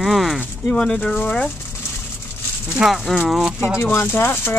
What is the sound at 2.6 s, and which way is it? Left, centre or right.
Speech, centre.